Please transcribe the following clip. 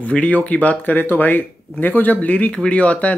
Video की बात करें तो भाई देखो, जब लिरिक वीडियो आता है।